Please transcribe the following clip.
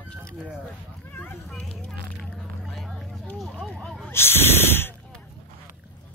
Yeah.